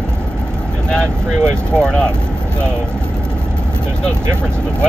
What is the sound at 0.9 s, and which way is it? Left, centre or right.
Speech, centre.